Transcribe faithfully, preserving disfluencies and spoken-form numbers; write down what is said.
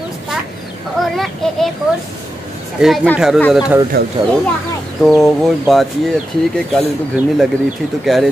था और ना ए, एक और। एक मिनट ठहरो ज़रा, ठहरो ठहरो ठहरो। तो वो बात ये थी कि कल इनको गर्मी लग रही थी तो कह रहे।